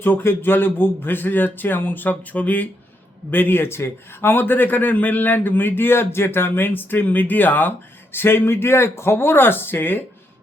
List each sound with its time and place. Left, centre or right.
0.0 s a man's voice: left